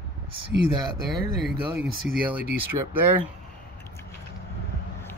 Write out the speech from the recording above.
See that there? There you go. You can see the LED strip there.